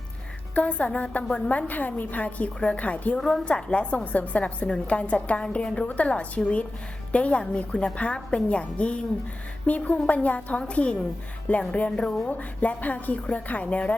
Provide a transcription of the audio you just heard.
กศน.ตำบลบ้านทานมีภาคีเครือข่ายที่ร่วมจัดและส่งเสริมสนับสนุนการจัดการเรียนรู้ตลอดชีวิต ได้อย่างมีคุณภาพเป็นอย่างยิ่ง มีภูมิปัญญาท้องถิ่น แหล่งเรียนรู้ และภาคีเครือข่ายในระ